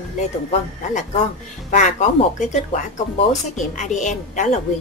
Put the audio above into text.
Lê Tùng Vân, đó là con, và có một cái kết quả công bố xét nghiệm ADN, đó là quyền.